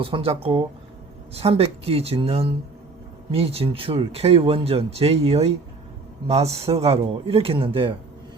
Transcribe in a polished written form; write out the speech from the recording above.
손잡고 300기 짓는 미 진출 K원전 제2의 마스가로 이렇게 했는데,